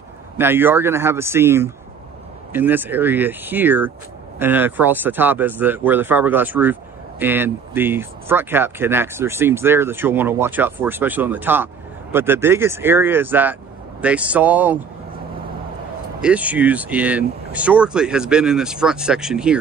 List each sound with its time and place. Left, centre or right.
0.4 s speech: centre
16.2 s speech: centre